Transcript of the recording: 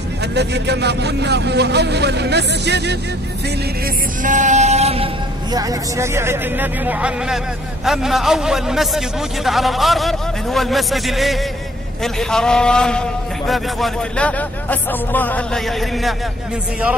الذي كما قلنا هو أول مسجد في الإسلام، يعني في شريعة النبي محمد. أما أول مسجد وجد على الأرض اللي هو المسجد الإيه؟ الحرام. أحباب إخواني في الله، أسأل الله ألا يحرمنا من زيارة.